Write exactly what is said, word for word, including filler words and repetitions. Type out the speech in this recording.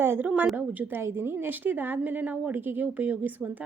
ಇದ್ರು ಕೂಡ ಉಜ್ಜುತ್ತಾ ಇದ್ದೀನಿ. ನೆಕ್ಸ್ಟ್ ಇದಾದಮೇಲೆ ನಾವು ಅಡುಗೆಗೆ ಉಪಯೋಗಿಸುವಂಥ.